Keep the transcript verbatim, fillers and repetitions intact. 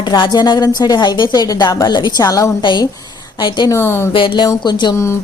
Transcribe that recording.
Rajanagaram side highway side డాబాలు అవి చాలా ఉంటాయి. అయితే నువ్వు వెళ్ళాము కొంచెం.